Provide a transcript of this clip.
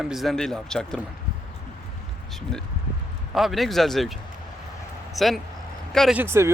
Bizden değil abi, çaktırma. Şimdi abi ne güzel zevk. Sen karışık seviyorsun.